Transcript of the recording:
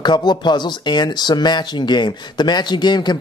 A couple of puzzles and some matching game. The matching game can